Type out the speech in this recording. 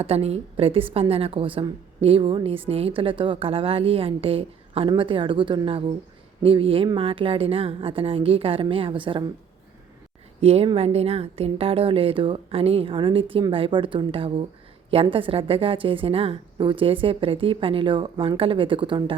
అతని ప్రతిస్పందన కోసం. నీవు నీ స్నేహితులతో కలవాలి అంటే అనుమతి అడుగుతున్నావు. నీవు ఏం మాట్లాడినా అతని అంగీకారమే అవసరం. ఏం వండినా తింటాడో లేదో అని అనునిత్యం భయపడుతుంటావు. ఎంత శ్రద్ధగా చేసినా నువ్వు చేసే ప్రతి పనిలో వంకలు వెతుకుతుంటాడు.